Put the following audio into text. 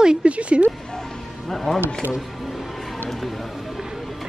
Did you see that? My arm just goes. I do that.